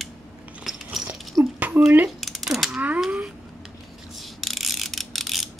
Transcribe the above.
You pull it back.